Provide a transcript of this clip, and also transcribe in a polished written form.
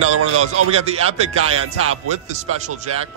Another one of those. Oh, we got the epic guy on top with the special jackpot.